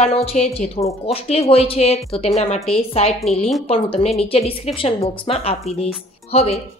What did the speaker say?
છે, જે થોડો કોસ્ટલી હોય છે, તો તેમના માટે સાઇટની લિંક પણ હું તમને નીચે ડિસ્ક્રિપ્શન બોક્સમાં આપી દઈશ. હવે